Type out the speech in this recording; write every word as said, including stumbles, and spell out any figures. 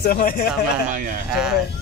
Sama ya. Sama. Nah,